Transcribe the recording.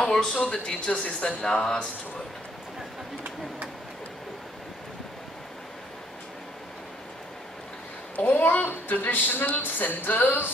Also the teachers is the last word. All traditional centers.